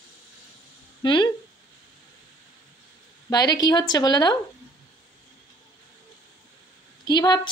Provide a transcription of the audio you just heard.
হুম, বাইরে কি হচ্ছে বলে দাও, কি ভাবছো?